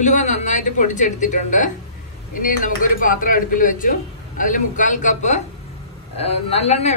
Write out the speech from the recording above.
ഉലുവ നന്നായിട്ട് പൊടിച്ചെടുത്തിട്ടുണ്ട്. ഇനി നമുക്കൊരു പാത്രം അടുപ്പിൽ വെച്ചു. അതിൽ 3/4 കപ്പ് നല്ലെണ്ണ.